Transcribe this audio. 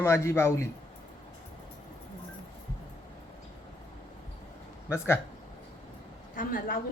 माझी बाहुली. बस का? थांब ना, लागू.